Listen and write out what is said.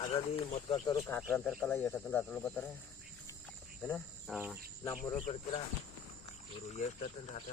ಅದರಲ್ಲಿ ಮೊತ್ತರು ಕಾಕ್ರ ಅಂತಾರಲ್ಲ, ಎಷ್ಟೊತ್ತನ ರಾತ್ರಿ ಬರ್ತಾರೆ ಏನ? ನಮ್ಮೂರು ಕೊಡ್ತೀರ ಇವರು ಎಷ್ಟೊತ್ತನ ರಾತ್ರಿ.